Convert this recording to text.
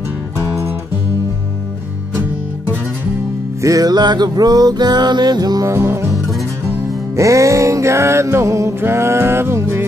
Feel like a broke down engine, mama. Ain't got no driving wheel.